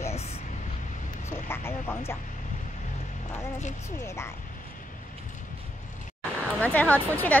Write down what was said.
岩石，巨大一个广角，哇，真的是巨大。我们最后出去的。